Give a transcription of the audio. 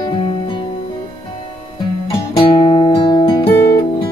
(no speech)